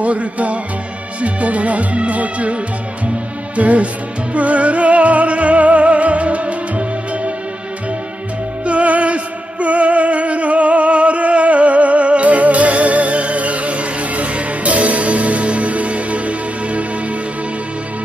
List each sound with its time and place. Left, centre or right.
0.0 s speech: right
1.2 s music: right
8.6 s music: right